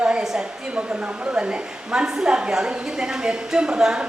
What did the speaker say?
ശക്തിയുമൊക്കെ നമ്മൾ തന്നെ മനസ്സിലാക്കി. അത് ഈ ദിനം ഏറ്റവും പ്രധാന.